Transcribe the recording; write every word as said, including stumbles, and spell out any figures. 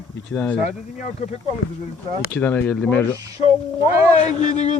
İki tane Sen dedim ya köpek balığıdır dedim sana. İki tane geldi mercan. Maşallah. Gidi.